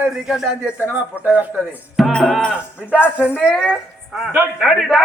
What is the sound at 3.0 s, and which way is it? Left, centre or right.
Speech, left.